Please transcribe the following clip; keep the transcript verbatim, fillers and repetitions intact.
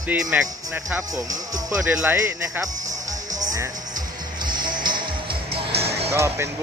D-Max นะครับผม Super Daylight นะครับ นะ ก็เป็น